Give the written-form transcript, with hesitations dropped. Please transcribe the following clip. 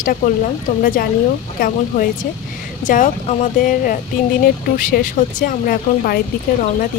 করলাম, তোমরা জানিও কেমন হয়েছে। যাই হোক, আমাদের 3 দিনের ট্যুর শেষ হচ্ছে, আমরা এখন বাড়ির দিকে রওনা।